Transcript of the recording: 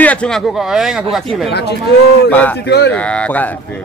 Aja ngaku kok, ngaku kaji le. Pak. Pak.